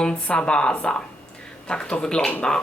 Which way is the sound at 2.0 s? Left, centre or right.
Centre.